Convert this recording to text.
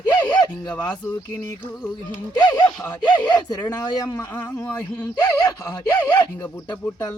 ఇంక వాసుకి నీకు శరణాయమ్మ. ఇంక పుట్ట పుట్ట.